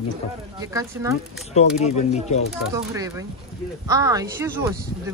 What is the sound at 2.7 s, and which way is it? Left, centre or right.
Speech, centre.